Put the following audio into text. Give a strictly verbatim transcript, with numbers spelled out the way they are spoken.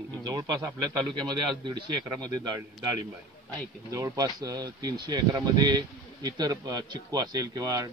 जवळपास आपल्या तालुक्यामध्ये आज दीडशे एकरामध्ये डाळिंब आहे. आहे की. जवळपास तीनशे एकरामध्ये इतर चिक्कू असेल किंवा.